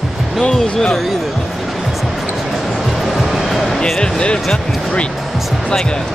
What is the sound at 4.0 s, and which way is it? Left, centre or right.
Speech, left.